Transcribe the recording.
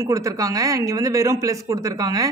கொடுத்துருக்காங்க. இங்கே வந்து வெறும் ப்ளஸ் கொடுத்துருக்காங்க.